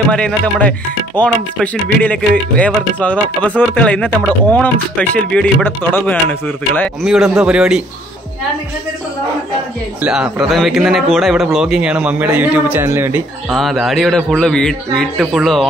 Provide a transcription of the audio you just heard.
ഇന്നത്തെ നമ്മുടെ ഓണം സ്പെഷ്യൽ വീഡിയോയിലേക്ക് ഏവർക്കും സ്വാഗതം. അപ്പൊ സുഹൃത്തുക്കളെ, ഇന്നത്തെ നമ്മുടെ ഓണം സ്പെഷ്യൽ വീഡിയോ ഇവിടെ തുടങ്ങുകയാണ്. സുഹൃത്തുക്കളെ, മമ്മിയുടെ എന്തോ പരിപാടി? പ്രഥമ വെക്കുന്നതിനെ കൂടെ ഇവിടെ ബ്ലോഗിംഗ് ആണ് മമ്മിയുടെ യൂട്യൂബ് ചാനലിന് വേണ്ടി. ആ ദാടിയുടെ ഫുള്ള് വീട്ട് ഫുള്ള്.